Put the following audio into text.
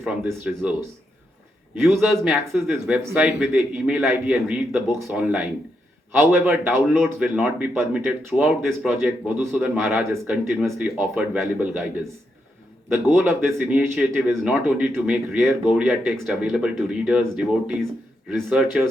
From this resource. Users may access this website with their email ID and read the books online. However, downloads will not be permitted. Throughout this project, Madhusudan Maharaj has continuously offered valuable guidance. The goal of this initiative is not only to make rare Gaudiya text available to readers, devotees, researchers,